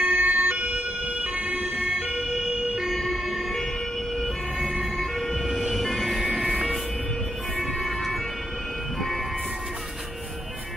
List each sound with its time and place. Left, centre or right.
0.0 s emergency vehicle: right
1.2 s emergency vehicle: right
2.0 s emergency vehicle: right
2.9 s emergency vehicle: centre
4.9 s emergency vehicle: centre
7.5 s ambulance: centre